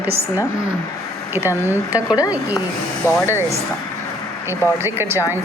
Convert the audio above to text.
కనిపిస్తుందా? ఇదంతా కూడా ఈ బార్డర్ వేస్తాం. ఈ బార్డర్ ఇక్కడ జాయింట్.